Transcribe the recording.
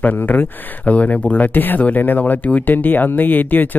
Splendor, അതുപോലെ തന്നെ bullet, അതുപോലെ തന്നെ നമ്മളെ 220 അന്ന് കയറ്റി വെച്ച.